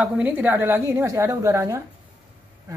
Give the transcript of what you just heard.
Vakum ini tidak ada lagi, ini masih ada udaranya.